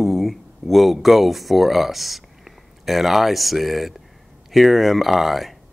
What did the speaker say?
Who will go for us? And I said, Here am I,